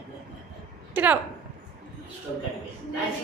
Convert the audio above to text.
School కాడికి.